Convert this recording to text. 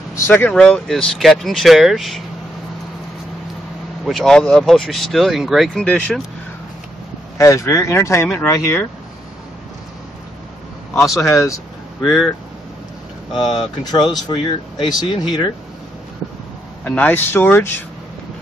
Second row is captain chairs, which all the upholstery is still in great condition. Has rear entertainment right here. Also has rear controls for your AC and heater. A nice storage.